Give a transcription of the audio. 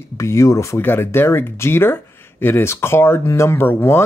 Beautiful. We got a Derek Jeter. It is card number 1.